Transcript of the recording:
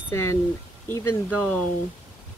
And even though